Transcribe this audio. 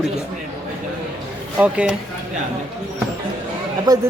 കുടിക്കുക. ഓക്കെ, അപ്പോൾ ഇത്.